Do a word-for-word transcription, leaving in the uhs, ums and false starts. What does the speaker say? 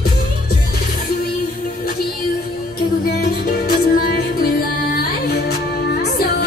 Lucky me, lucky you. 결국엔 거짓말 we lie. So.